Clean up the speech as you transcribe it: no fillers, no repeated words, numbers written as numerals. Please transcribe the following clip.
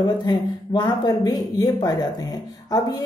पर्वत हैं वहां पर भी ये पाए जाते हैं। अब ये